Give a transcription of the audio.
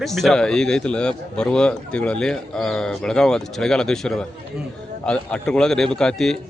Sir, ಈಗ ಐತಲ್ಲ, ಬರುವ ತಿಂಗಳಲ್ಲಿ ಬೆಳಗಾವಿ ಅದು ಚಳಿಗಾಲ ಅಧಿವೇಶನ ಅದ. ಅಟ್ರೊಳಗೆ ನೇಮಕಾತಿ.